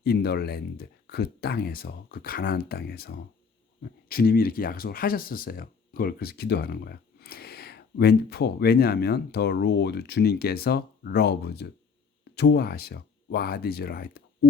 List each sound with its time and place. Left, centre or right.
0.0 s speech: left